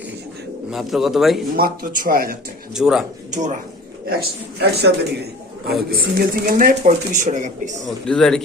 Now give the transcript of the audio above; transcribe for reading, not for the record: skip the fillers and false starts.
মাত্র কত ভাই? মাত্র 6000 টাকা। জোড়া? জোড়া একসাথে নিলে। আর সিঙ্গেল সিঙ্গেল নেয় 3500 টাকা পিস। ওকে। এটা।